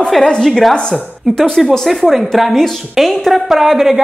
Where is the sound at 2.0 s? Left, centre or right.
Centre.